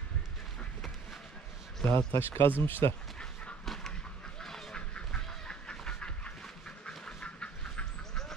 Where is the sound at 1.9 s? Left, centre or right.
Left.